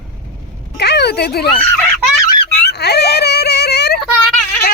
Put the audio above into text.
काय होतंय तुला? अरे अरे अरे अरे अरे.